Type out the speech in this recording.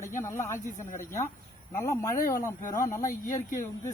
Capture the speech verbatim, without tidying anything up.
கிடைக்கும், நல்லா ஆக்சிஜன் கிடைக்கும், நல்லா மழை வளம் பெறும், நல்லா இயற்கை வந்து.